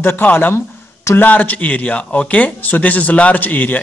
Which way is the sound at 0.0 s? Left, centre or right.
Left.